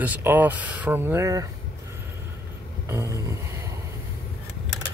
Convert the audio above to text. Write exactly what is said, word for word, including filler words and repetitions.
This off from there. Um,